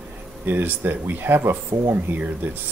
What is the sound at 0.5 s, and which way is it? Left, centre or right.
Speech, right.